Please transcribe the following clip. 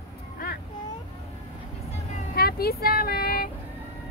Ah. Happy summer!